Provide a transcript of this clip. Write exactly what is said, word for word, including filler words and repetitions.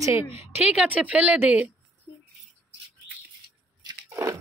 ঠিক আছে, ফেলে দে।